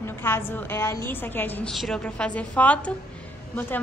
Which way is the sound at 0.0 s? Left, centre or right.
Centre.